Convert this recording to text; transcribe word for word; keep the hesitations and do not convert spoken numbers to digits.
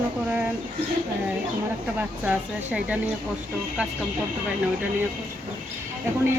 মনে করেন আহ, আমার একটা বাচ্চা আছে, সেইটা নিয়ে কষ্ট, কাজ কাম করতে পারি না, ওইটা নিয়ে কষ্ট। এখন এই।